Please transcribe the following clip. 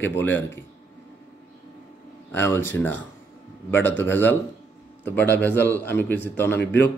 বলে আর কি। আমি বলছি না, বেটা তো ভেজাল, তো বেটা ভেজাল। আমি কইছি, তখন আমি বিরক্ত।